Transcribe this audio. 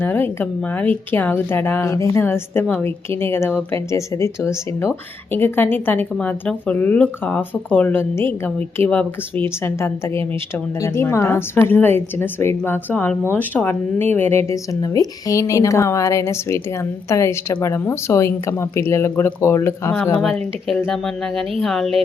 ఇంకా మా విక్కీ ఆగుతాడా? ఏదైనా వస్తే మా విక్కీనే కదా ఓపెన్ చేసేది, చూసిండు. ఇంకా కానీ తనకి మాత్రం full cough cold ఉంది. ఇంకా విక్కీ బాబుకి స్వీట్స్ అంటే అంతగా ఏమి ఇష్టం ఉండదు. ఇది మా హాస్పిటల్లో ఇచ్చిన sweet box. Almost అన్ని వెరైటీస్ ఉన్నవి. నేనైనా మా వారైనా స్వీట్ అంతగా ఇష్టపడము. సో ఇంకా మా పిల్లలకు కూడా కోల్డ్ కాఫ్. మా అమ్మ వాళ్ళ ఇంటికి వెళ్దామన్నా కానీ హాలిడే.